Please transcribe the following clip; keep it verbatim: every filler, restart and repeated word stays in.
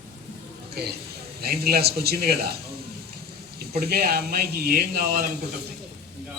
Okay, ninth క్లాస్కి వచ్చింది కదా, ఇప్పటికే ఆ అమ్మాయికి ఏం కావాలనుకుంటుంది?